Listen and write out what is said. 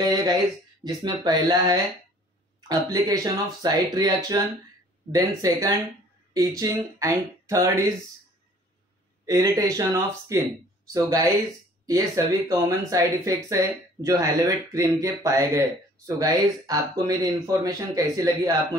गए गाइस, जिसमें पहला है application of site reaction, then second itching and third is irritation of skin. So guys, ये सभी common side effects है जो हैलोवेट क्रीम के पाए गए। सो गाइज, आपको मेरी इंफॉर्मेशन कैसी लगी आप।